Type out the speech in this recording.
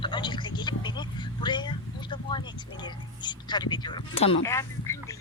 Öncelikle gelip beni burada muayene etmelerini talep ediyorum. Tamam. Eğer mümkün değil.